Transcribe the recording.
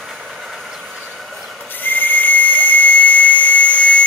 (no speech)